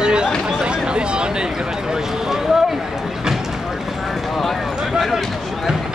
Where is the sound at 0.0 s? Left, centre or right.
Right.